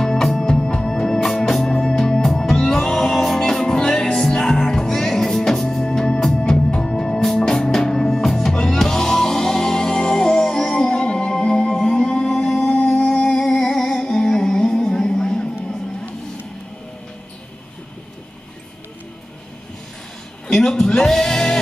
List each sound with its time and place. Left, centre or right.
0.0 s music: centre
8.2 s music: centre
12.5 s music: left
20.4 s music: centre